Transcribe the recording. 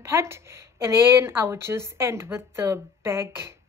Part, and then I will just end with the back.